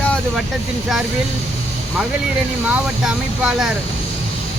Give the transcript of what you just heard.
வட்டத்தின் சார்பில் மகளிரணி மாவட்ட அமைப்பாளர்.